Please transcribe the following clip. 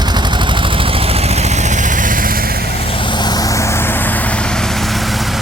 (no speech)